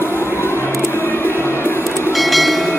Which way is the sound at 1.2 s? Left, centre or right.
Left.